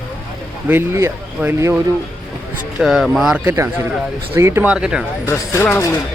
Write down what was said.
വലിയ വലിയ ഒരു മാർക്കറ്റാണ്, ശരിക്കും സ്ട്രീറ്റ് മാർക്കറ്റാണ്. ഡ്രസ്സുകളാണ് കൂടുതൽ.